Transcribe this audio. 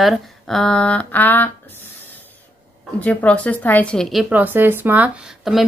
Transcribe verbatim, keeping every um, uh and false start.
આ જે પ્રોસેસ થાય છે એ પ્રોસેસમાં તમે.